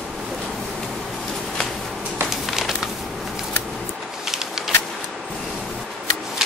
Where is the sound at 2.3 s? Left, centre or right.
Centre.